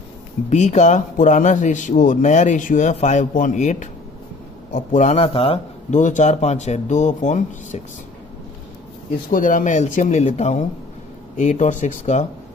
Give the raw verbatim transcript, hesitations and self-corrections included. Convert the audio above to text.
B का पुराना ratio, वो नया रेशियो है five upon eight और पुराना था दो दो चार पाँच छः, दो अपॉन सिक्स। इसको जरा मैं L C M ले लेता हूँ एट और सिक्स का।